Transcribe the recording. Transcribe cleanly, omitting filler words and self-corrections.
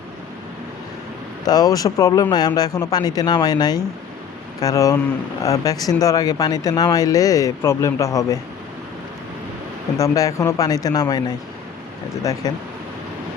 তা অবশ্য প্রবলেম নাই, আমরা এখনও পানিতে নামাই নাই, কারণ ভ্যাকসিন দেওয়ার আগে পানিতে নামাইলে প্রবলেমটা হবে, কিন্তু আমরা এখনও পানিতে নামাই নাই। এই যে দেখেন।